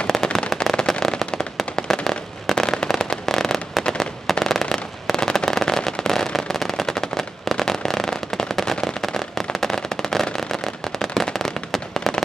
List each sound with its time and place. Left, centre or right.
0.0 s firecracker: centre
1.8 s fireworks: centre